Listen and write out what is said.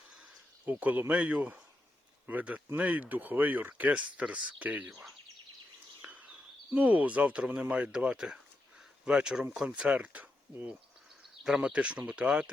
У Коломию видатний духовий оркестр з Києва. Ну, завтра вони мають давати вечором концерт у драматичному театрі.